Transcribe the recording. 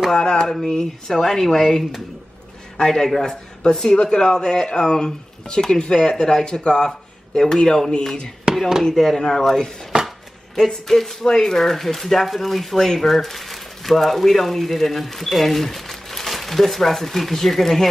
Lot out of me. So anyway, I digress. But see, look at all that chicken fat that I took off that we don't need. We don't need that in our life. It's flavor. It's definitely flavor, but we don't need it in this recipe because you're going to have